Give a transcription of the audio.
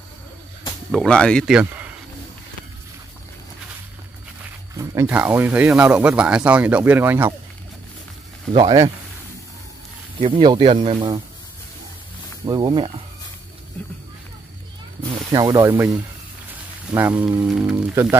Đổ lại ít tiền. Anh Thảo thấy lao động vất vả hay sao anh động viên con anh học giỏi đấy, kiếm nhiều tiền mà nuôi bố mẹ. Theo cái đời mình làm chân tay.